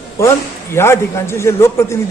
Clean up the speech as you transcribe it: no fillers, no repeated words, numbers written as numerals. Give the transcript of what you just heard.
पण या ठिकाणचे जे लोकप्रतिनिधी.